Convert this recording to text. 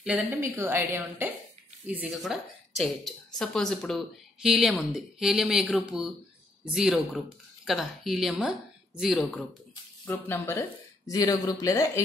లేదంటే మీకు ఐడియా ఉంటే ఈజీగా కూడా చేయొచ్చు. సపోజ్ ఇప్పుడు హీలియం ఉంది. హీలియం ఏ group? 0 group కదా. Helium 0 group, group number 0 group లేదా.